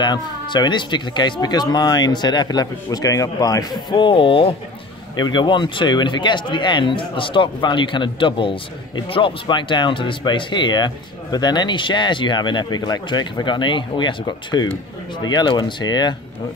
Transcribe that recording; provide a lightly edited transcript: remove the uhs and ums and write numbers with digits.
Down. So in this particular case, because mine said Epic Electric was going up by 4, it would go 1, 2, and if it gets to the end, the stock value kind of doubles. It drops back down to this space here, but then any shares you have in Epic Electric, have I got any? Oh yes, I've got 2. So the yellow ones here.